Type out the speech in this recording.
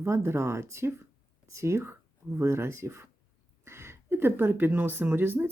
Квадратів цих виразів. І тепер підносимо різницю.